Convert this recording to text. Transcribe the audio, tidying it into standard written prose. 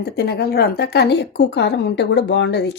ఎంత తినగలరో అంత. కానీ ఎక్కువ కారం ఉంటే కూడా బాగుండదు.